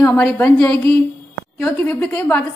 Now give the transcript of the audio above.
हमारी बन जाएगी, क्योंकि व्हिप्ड क्रीम बाकी।